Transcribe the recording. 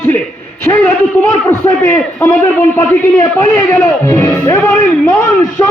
ছিলে, সেই রাজু তোমার প্রশ্রয় পেয়ে আমাদের বোন পাখিকে নিয়ে পালিয়ে গেল। এবারে মান।